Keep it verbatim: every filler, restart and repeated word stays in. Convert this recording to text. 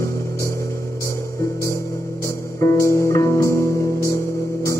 (no speech)